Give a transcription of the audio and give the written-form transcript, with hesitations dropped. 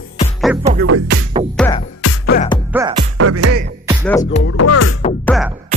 Get funky with it. Clap, clap, clap, clap your hands. Let's go to work. Clap.